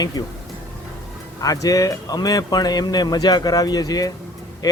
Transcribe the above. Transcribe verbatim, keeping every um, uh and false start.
Thank you. આજે અમે પણ એમને મજા કરાવીએ છીએ.